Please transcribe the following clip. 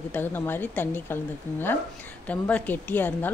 தகுந்த மாதிரி தண்ணி கலந்துக்குங்க. ரொம்ப கெட்டியாக இருந்தாலும்.